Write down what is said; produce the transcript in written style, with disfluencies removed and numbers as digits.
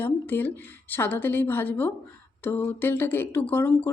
তেল, সাদা তেলেই ভাজবো। তো তেলটাকে একটু গরম করে।